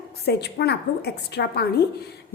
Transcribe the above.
સહેજ પણ આપણું એક્સ્ટ્રા પાણી.